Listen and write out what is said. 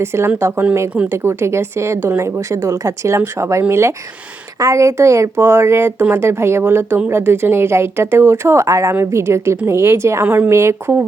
ছিলাম, তখন মেয়ে ঘুম থেকে উঠে গেছে, দোলনায় বসে দোল খাচ্ছিলাম সবাই মিলে। আর এই তো এরপরে তোমাদের ভাইয়া বললো তোমরা দুজনে এই রাইডটাতে ওঠো আর আমি ভিডিও ক্লিপ নেই। এই যে আমার মেয়ে খুব।